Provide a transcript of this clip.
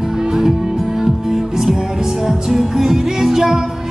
He's got his to quit his job.